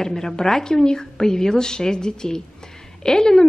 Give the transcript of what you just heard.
В браке у них появилось 6 детей. Эллен.